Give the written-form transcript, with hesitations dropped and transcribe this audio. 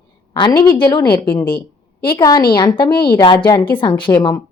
అన్ని విద్యలు నేర్పింది. ఇక నీ అంతమే ఈ రాజ్యానికి సంక్షేమం.